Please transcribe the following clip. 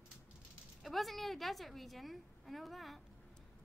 It wasn't near the desert region. I know that.